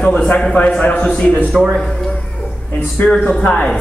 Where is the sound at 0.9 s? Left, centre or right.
Centre.